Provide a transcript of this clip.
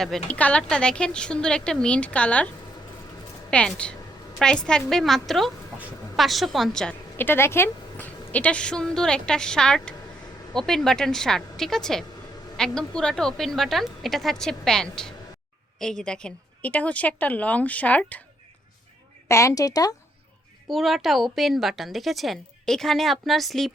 যাবেন। এই কালারটা দেখেন, সুন্দর একটা mint colour pant, price থাকবে মাত্র 550। এটা দেখেন, এটা সুন্দর একটা shirt, open button shirt, ঠিক আছে, একদম পুরাটা ওপেন বাটন। এটা থাকছে প্যান্ট। এই যে দেখেন, এটা হচ্ছে একটা long shirt pant, এটা পুরাটা ওপেন বাটন, দেখেছেন? এখানে আপনার স্লিভ।